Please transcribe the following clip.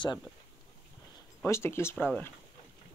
Себе. Ось такі справи.